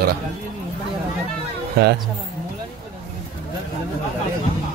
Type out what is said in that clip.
रहा है।